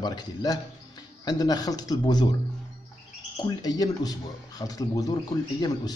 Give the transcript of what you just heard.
بركة الله. عندنا خلطة البذور كل أيام الأسبوع، خلطة البذور كل أيام الأسبوع.